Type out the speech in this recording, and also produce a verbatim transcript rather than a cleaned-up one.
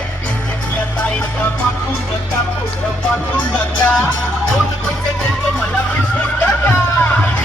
या ताई, आता वाकू नका, पुढं वाकू नका, दोन पैसे देतो मला वीस टका.